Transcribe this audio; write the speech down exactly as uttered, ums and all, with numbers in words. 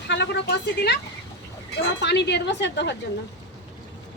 ভালো করে কষিয়ে দিলাম। এবার পানি দিয়ে দেবো সেদ্ধ হওয়ার জন্য।